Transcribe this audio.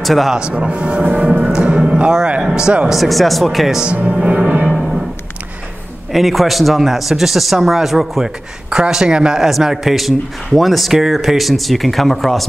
To the hospital. All right, so successful case. Any questions on that? So just to summarize real quick, crashing asthmatic patient, one of the scarier patients you can come across.